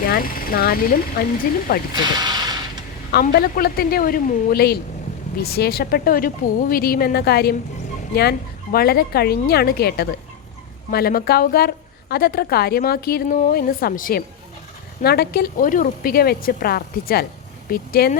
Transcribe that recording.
ഞാൻ 4ലും 5ലും പഠിച്ചത്. അമ്പലക്കുളത്തിന്റെ ഒരു മൂലയിൽ വിശേഷപ്പെട്ട ഒരു പൂ വിരിയുമെന്ന കാര്യം ഞാൻ വളരെ കഴിഞ്ഞാണ് കേട്ടത്. മലമക്കാവുകാർ അതത്ര കാര്യമാക്കിയിരുന്നുവോ എന്ന് സംശയം. നടക്കൽ ഒരു ഉറുപ്പിക വെച്ച് പ്രാർത്ഥിച്ചാൽ പിറ്റേന്ന്